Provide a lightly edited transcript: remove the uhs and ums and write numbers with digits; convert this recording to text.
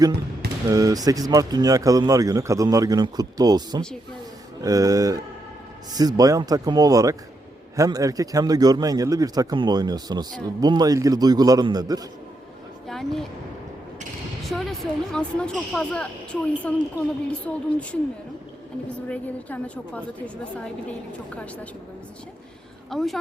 Bugün 8 Mart Dünya Kadınlar Günü. Kadınlar Günü'nün kutlu olsun. Teşekkür ederim. Siz bayan takımı olarak hem erkek hem de görme engelli bir takımla oynuyorsunuz. Evet. Bununla ilgili duyguların nedir? Yani şöyle söyleyeyim, aslında çok fazla çoğu insanın bu konuda bilgisi olduğunu düşünmüyorum. Hani biz buraya gelirken de çok fazla tecrübe sahibi değildik, çok karşılaşmadığımız için. Ama şu an